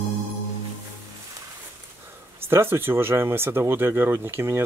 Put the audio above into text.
Здравствуйте, уважаемые садоводы и огородники. Меня